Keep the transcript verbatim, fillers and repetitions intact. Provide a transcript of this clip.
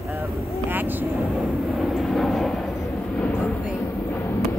Of action, moving.